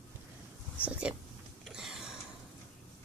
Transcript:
Så typ.